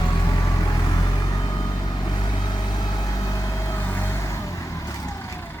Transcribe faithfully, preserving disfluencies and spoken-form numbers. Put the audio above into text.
(no speech)